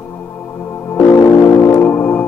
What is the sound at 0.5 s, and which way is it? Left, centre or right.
Music, left.